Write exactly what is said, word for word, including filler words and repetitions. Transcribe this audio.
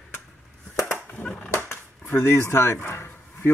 For these type fuel.